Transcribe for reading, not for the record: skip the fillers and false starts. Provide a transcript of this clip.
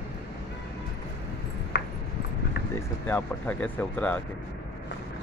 देख सकते हैं आप पट्ठा कैसे उतरा आके।